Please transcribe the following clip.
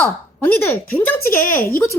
언니들 된장찌개 이것 좀.